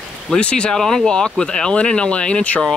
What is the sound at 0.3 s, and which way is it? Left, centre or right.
Speech, left.